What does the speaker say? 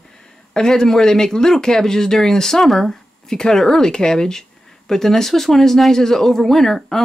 I've had them where they make little cabbages during the summer if you cut an early cabbage, but then this one is nice as an overwinter.